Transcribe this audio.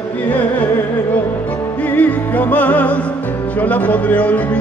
Quiero y jamás yo la podré olvidar.